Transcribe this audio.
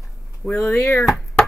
Wheel of the Year.